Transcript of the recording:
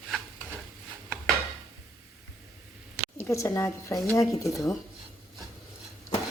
ಈಗ ಚೆನ್ನಾಗಿ ಫ್ರೈ ಆಗಿದ್ದಿದ್ದು.